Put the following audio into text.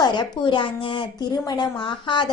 வரப்போறாங்க. திருமணம் ஆகாத.